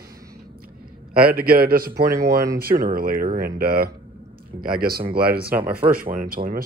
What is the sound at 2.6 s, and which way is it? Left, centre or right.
Speech, right.